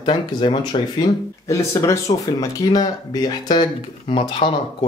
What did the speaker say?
Tank زي ما أنتم شايفين. الاسبريسو في الماكينة بيحتاج مطحنة.